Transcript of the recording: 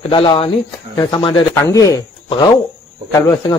Kedala ni, yang sama ada panggil perauk. Kalau setengah.